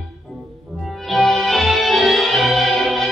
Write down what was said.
(no speech)